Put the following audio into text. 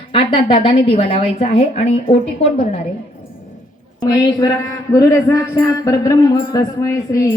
आता दादाने दिवा लावायचा आहे आणि ओटी कोण भरणार आहे? महेश्वरा गुरुर साक्षात परब्रह्म तस्मै श्री.